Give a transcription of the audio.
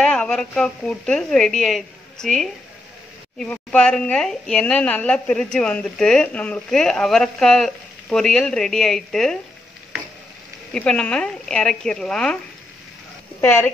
அவரைக்காய் கூட்டு ரெடி ஆயிடுச்சு. இப்போ பாருங்க, எண்ணெய் நல்லா பிரித்து வந்துட்டு நம்மளுக்கு அவரைக்காய் பொரியல் ரெடி ஆயிட்டு. இப்போ நம்ம இறக்கிடலாம். இப்போ.